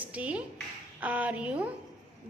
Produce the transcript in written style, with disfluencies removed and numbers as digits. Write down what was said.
T R U.